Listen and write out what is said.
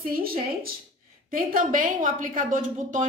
Sim, gente. Tem também um aplicador de botões.